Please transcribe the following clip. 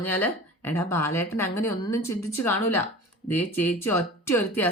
പറഞ്ഞാല് എടാ ബാലേട്ടൻ അങ്ങനെ ഒന്നും ചിന്തിച്ചു കാണൂല. ദേ ചേച്ചി ഒറ്റ ഒരുത്തിയാ.